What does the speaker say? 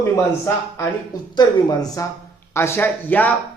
मीमांसा आणि उत्तर मीमांसा अशा या.